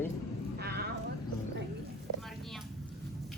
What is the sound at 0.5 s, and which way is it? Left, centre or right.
Vehicle, right.